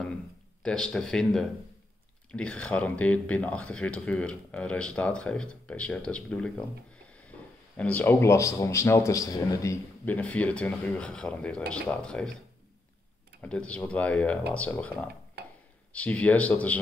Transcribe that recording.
Een test te vinden die gegarandeerd binnen 48 uur resultaat geeft. PCR-test bedoel ik dan. En het is ook lastig om een sneltest te vinden die binnen 24 uur gegarandeerd resultaat geeft. Maar dit is wat wij laatst hebben gedaan. CVS, dat is